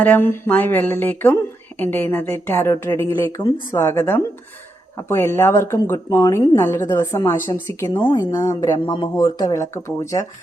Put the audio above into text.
My വേൾഡിലേക്കും എന്റെ ഇന്നത്തെ tarot ട്രേഡിങ്ങിലേക്കും സ്വാഗതം. അപ്പോൾ എല്ലാവർക്കും ഗുഡ് മോർണിംഗ്. നല്ലൊരു ദിവസം ആശംസിക്കുന്നു. ഇന്ന് ബ്രഹ്മമുഹൂർത്ത വിളക്ക് പൂജ.